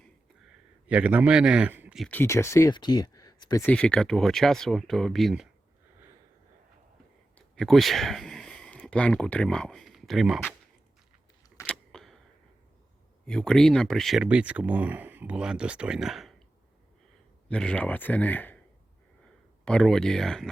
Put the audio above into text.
Як на мене, і в ті часи, в ті специфіка того часу, то він якусь планку тримав. Тримав. І Україна при Щербицькому була достойна держава. Це не пародія.